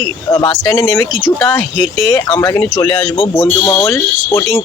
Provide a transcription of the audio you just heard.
বাস স্ট্যান্ডে নেমে কিছুটা হেঁটে আমরা কিন্তু চলে আসবো বন্ধুমহল স্পোর্টিং।